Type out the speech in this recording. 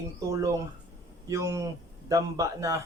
Tulong yung damba na.